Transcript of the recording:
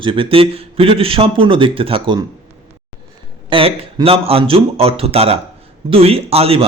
খুঁজে পেতে ভিডিওটি সম্পূর্ণ দেখতে থাকুন। ১. নাম আঞ্জুম, অর্থ তারা। ২. আলিমা।